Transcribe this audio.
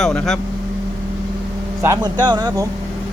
นะครับ39,000นะครับผม